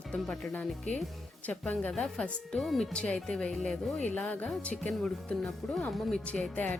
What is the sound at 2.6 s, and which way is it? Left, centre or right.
Speech, centre.